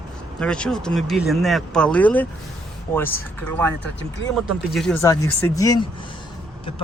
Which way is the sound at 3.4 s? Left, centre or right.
Centre.